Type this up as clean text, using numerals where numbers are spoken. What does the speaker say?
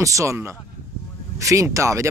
Johnson finta, vediamo.